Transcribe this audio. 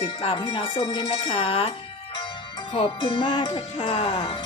ติดตามให้น้าส้มด้วยนะคะ ขอบคุณมากค่ะ